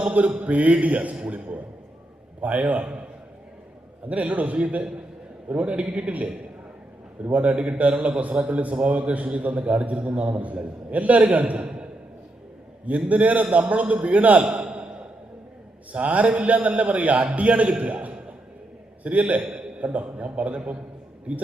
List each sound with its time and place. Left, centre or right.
0.0 s a man's voice: right
4.1 s a man's voice: right
7.3 s a man's voice: right
13.1 s a man's voice: right
14.4 s a sound: right
15.9 s a man's voice: right